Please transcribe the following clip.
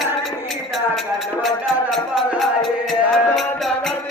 కట్టబడ్డా తప్పదాయే.